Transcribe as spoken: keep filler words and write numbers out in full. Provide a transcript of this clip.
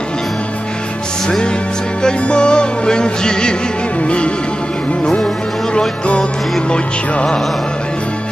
Sepse kaj malëngjimi nuk duroj dot filloj qaj.